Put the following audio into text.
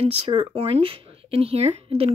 Insert orange in here and then